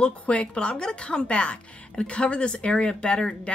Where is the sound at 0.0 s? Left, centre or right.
Left.